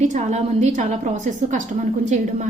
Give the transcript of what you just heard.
చాలా మంది చాలా ప్రాసెస్ కష్టం అనుకుని చేయడం.